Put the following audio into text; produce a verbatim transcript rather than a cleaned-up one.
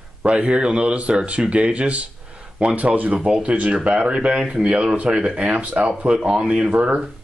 Right here you'll notice there are two gauges. One tells you the voltage of your battery bank and the other will tell you the amps output on the inverter.